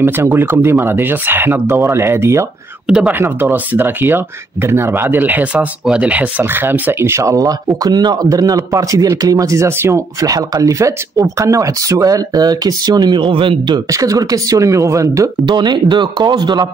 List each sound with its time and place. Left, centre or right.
0.0 s speech: right
7.3 s speech: right
9.7 s speech: right
10.2 s speech: right
13.8 s speech: right
15.5 s speech: right